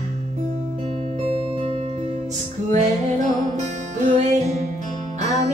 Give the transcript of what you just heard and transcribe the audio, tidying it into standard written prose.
机の上に。